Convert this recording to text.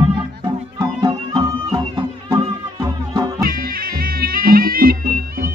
(no speech)